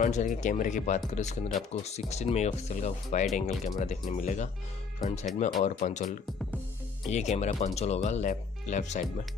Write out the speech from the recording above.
Front side के कैमरे की बात करें, इसके अंदर आपको 16 मेगापिक्सल का wide angle camera देखने मिलेगा फ्रंट साइड में, और पंचोल, ये camera punch hole होगा लेफ्ट साइड में।